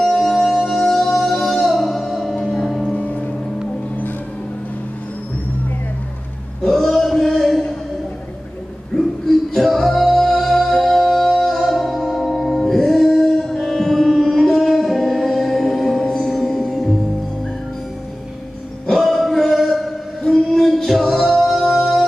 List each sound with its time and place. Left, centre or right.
0.0 s music: centre
2.9 s music: left
6.6 s a sound: centre
8.9 s music: centre
18.9 s music: centre